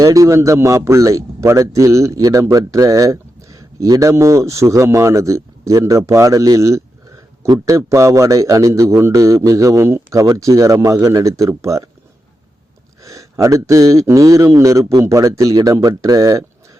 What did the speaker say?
தேடி வந்த மாப்பிள்ளை படத்தில் இடம்பெற்ற இடமோ சுகமானது என்ற பாடலில் குட்டை பாவாடை அணிந்து கொண்டு மிகவும் கவர்ச்சிகரமாக நடித்திருப்பார். அடுத்து நீரும் நெருப்பும் படத்தில் இடம்பெற்ற